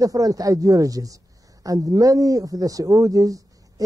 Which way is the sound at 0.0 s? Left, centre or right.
Right.